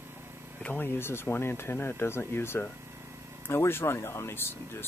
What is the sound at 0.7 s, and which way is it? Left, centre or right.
Speech, left.